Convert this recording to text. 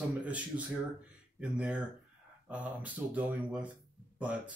Some issues here and there I'm still dealing with, but.